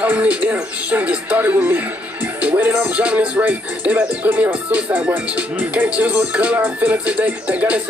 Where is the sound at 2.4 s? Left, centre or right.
Centre.